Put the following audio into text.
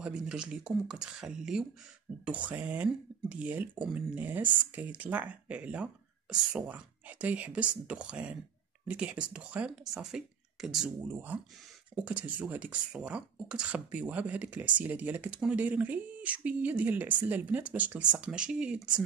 بين رجليكم وكتخليو الدخان ديال ام الناس كيطلع على الصورة حتى يحبس الدخان. ملي كيحبس الدخان صافي كتزولوها وكتهزوا هذيك الصورة وكتخبيوها بهذيك العسيله ديالها. كتكونوا دايرين غير شوية ديال العسله البنات باش تلصق، ماشي.